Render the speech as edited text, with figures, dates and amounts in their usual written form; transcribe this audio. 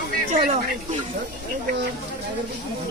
चलो।